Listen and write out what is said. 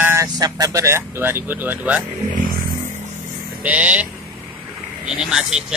September ya 2022. Oke, ini masih.